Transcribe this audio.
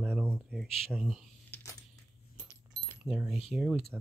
Metal, very shiny. Then right here we got